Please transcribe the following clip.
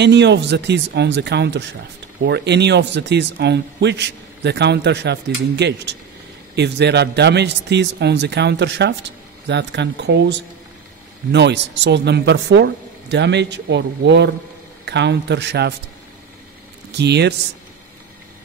Any of the teeth on the countershaft or any of the teeth on which the countershaft is engaged. If there are damaged teeth on the countershaft, that can cause noise. So number 4, damage or worn countershaft gears.